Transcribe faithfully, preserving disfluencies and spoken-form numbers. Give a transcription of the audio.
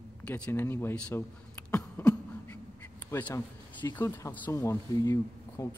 get in anyway, so... Wait, um, so you could have someone who you quote.